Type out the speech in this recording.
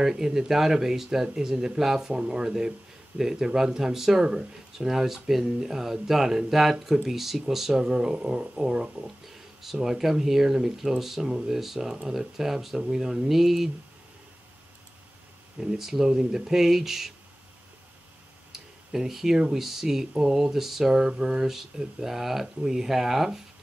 In the database that is in the platform or the runtime server. So now it's been done, and that could be SQL Server or Oracle. So I come here, let me close some of these other tabs that we don't need. And it's loading the page. And here we see all the servers that we have.